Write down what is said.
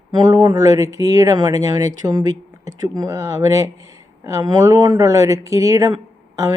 മുള്ളുകൊണ്ടുള്ളൊരു കിരീടം അണിഞ്ഞ് അവനെ മുള്ളുകൊണ്ടുള്ള ഒരു കിരീടം.